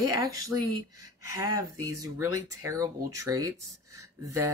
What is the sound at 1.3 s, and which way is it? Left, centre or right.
Speech, centre.